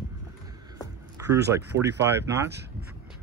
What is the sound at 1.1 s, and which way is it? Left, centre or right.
Speech, centre.